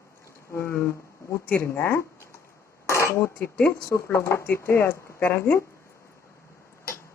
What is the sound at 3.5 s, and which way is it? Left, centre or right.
Speech, centre.